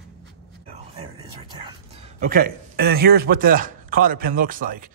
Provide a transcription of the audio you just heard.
Oh, there it is right there. Okay, and then here's what the cotter pin looks like.